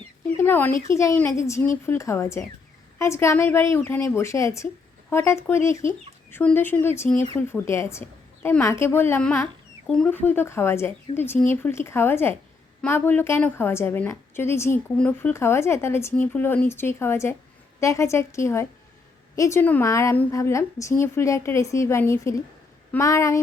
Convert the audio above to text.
কিন্তু আমরা অনেকেই জানি না যে ঝিঙে ফুল খাওয়া যায়। আজ গ্রামের বাড়ির উঠানে বসে আছি, হঠাৎ করে দেখি সুন্দর সুন্দর ঝিঙে ফুল ফুটে আছে। তাই মাকে বললাম, মা কুমড়ো ফুল তো খাওয়া যায়, কিন্তু ঝিঙে ফুল কি খাওয়া যায়? মা বলল, কেন খাওয়া যাবে না, যদি কুমড়ো ফুল খাওয়া যায় তাহলে ঝিঙে ফুলও নিশ্চয়ই খাওয়া যায়, দেখা যাক কী হয়। এর জন্য মা আর আমি ভাবলাম ঝিঙে ফুলের একটা রেসিপি বানিয়ে ফেলি। মা আর আমি।